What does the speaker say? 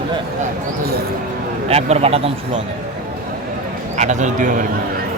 একবার বাটা দাম 16,000, 8,000 দিতে পারবি না।